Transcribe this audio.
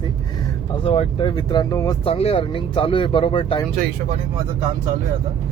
असं वाटतंय मित्रांनो. मस्त चांगले अर्निंग चालू आहे, बरोबर टाईमच्या हिशोबानेच माझं काम चालू आहे आता.